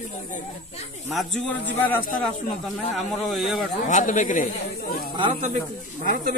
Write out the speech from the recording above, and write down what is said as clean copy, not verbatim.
ମାଝୁଗର ଯିବା ରାସ୍ତାରେ ଆସୁନ ତମେ, ଆମର ଇଏ ବାଟରୁ। ଭାରତ ବେକରୀ। ଭାରତ।